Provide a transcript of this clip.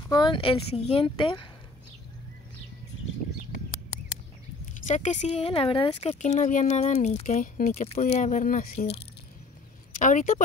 Con el siguiente. O sea que sí, la verdad es que aquí no había nada ni que pudiera haber nacido. Ahorita, por